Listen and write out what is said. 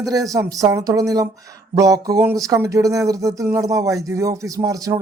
സംസ്ഥാനത്തുടനീളം ബ്ലോക്ക് കോൺഗ്രസ് കമ്മിറ്റിയുടെ നേതൃത്വത്തിൽ നടന്ന വൈദ്യുതി ഓഫീസ് മാർച്ചിനോട്.